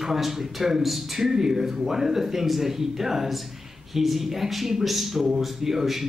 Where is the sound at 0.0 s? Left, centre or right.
Centre.